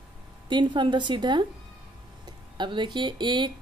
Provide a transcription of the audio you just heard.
3 फंदा सीधा। अब देखिए 1